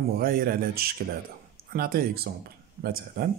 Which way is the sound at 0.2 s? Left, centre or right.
Right.